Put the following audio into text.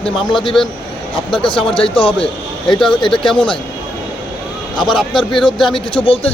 আপনি মামলা দিবেন, আপনার কাছে আমার যাইতে হবে, এটা কেমন আইন? আবার আপনার বিরুদ্ধে আমি কিছু বলতে